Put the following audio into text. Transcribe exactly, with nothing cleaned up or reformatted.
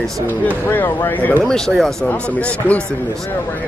Soon. This rail right here. Hey, but let me show y'all some some exclusiveness.